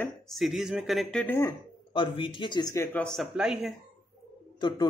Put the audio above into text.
Series में connected हैं और VTH इसके अक्रॉस सप्लाई है। तो।